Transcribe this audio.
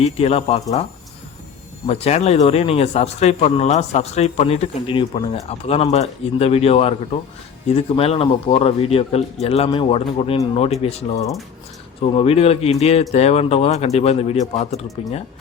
டீட்டெயிலாக பார்க்கலாம். நம்ம சேனலை இதுவரையும் நீங்கள் சப்ஸ்கிரைப் பண்ணலாம், சப்ஸ்கிரைப் பண்ணிவிட்டு கண்டினியூ பண்ணுங்கள். அப்போ தான் நம்ம இந்த வீடியோவாக இருக்கட்டும், இதுக்கு மேலே நம்ம போடுற வீடியோக்கள் எல்லாமே உடனுக்குடனே நோட்டிஃபிகேஷனில் வரும். ஸோ உங்கள் வீடுகளுக்கு இன்டீரியர் தேவைன்றவங்க தான் கண்டிப்பாக இந்த வீடியோ பார்த்துட்ருப்பீங்க.